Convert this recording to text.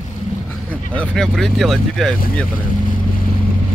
Она прям прилетела от тебя, это метр.